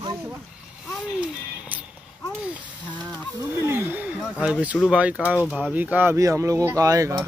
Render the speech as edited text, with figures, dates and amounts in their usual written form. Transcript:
भाई विष्णु भाई का और भाभी का अभी हम लोगों का आएगा।